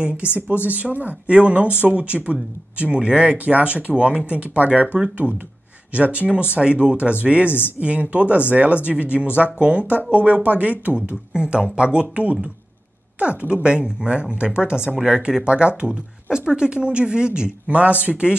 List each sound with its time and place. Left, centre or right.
0.2 s speech: left
0.7 s speech: right
11.3 s speech: centre
13.2 s speech: right